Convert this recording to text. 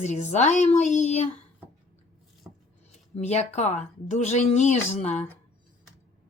Зрізаємо її. М'яка, дуже ніжна.